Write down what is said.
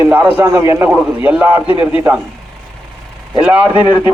இந்த அரசாங்கம் என்ன கொடுக்குது? எல்லாத்தையும் நிறுத்திட்டாங்க. எல்லாத்தையும் நிறுத்தி.